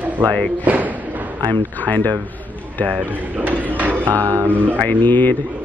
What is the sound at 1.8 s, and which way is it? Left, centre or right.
Speech, left.